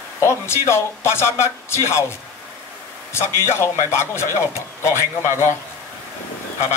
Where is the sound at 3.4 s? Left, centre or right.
Left.